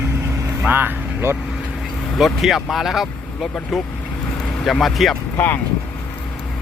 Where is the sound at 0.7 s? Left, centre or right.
Right.